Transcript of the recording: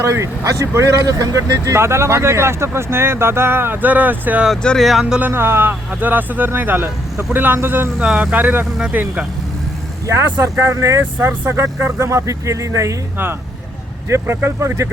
करावी अशी बळीराजा संघटनेची मागणी दादाला माझा एक आहे. लास्ट प्रश्न आहे दादा, जर हे आंदोलन जर असं जर नाही झालं तर पुढील आंदोलन कार्य रखण्यात येईल का? या सरकारने सरसकट कर्जमाफी केली नाही. जे प्रकल्प जे.